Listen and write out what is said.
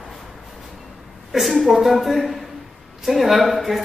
Es importante señalar que